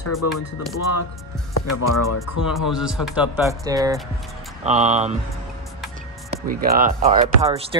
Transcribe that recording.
Turbo into the block. We have all our coolant hoses hooked up back there. We got our power steering.